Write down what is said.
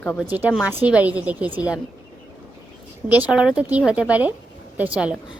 দেখাবো, যেটা মাসির বাড়িতে দেখিয়েছিলাম। গেস করো তো কী হতে পারে। তো চলো।